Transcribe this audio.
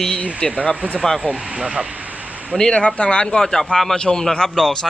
27 นะครับพฤษภาคมนะครับ วันนี้นะครับทางร้านก็จะพามาชมนะครับ ดอกซัน